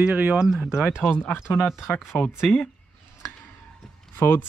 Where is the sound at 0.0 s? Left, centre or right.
Right.